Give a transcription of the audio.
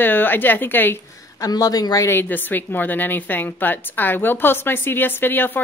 So I think I'm loving Rite Aid this week more than anything, but I will post my CVS video for